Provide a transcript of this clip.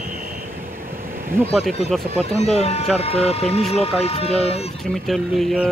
Nu poate Tudor să pătrundă, încearcă pe mijloc aici unde îi trimite lui.